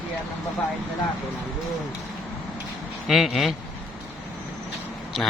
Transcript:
CR ng babae at lalaki nandun.